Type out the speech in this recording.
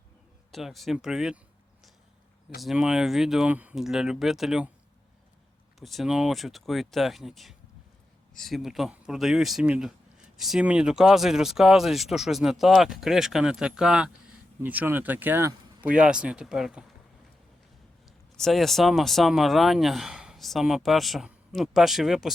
Так, всім привіт. Знімаю відео для любителів, поціновувачів такої техніки. Всі, бо то продаю і всі мені доказують, розказують, що щось не так, кришка не така, нічого не таке. Пояснюю тепер. Це є сама-сама рання, сама перша, ну, перший випуск.